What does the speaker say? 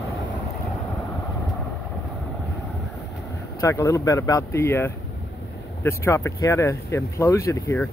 Talk a little bit about the this Tropicana implosion here.